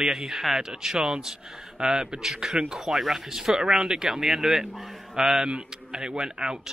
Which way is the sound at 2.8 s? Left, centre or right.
Centre.